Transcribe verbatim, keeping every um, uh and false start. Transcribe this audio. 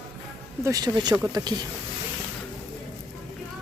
Дощовичок отакий.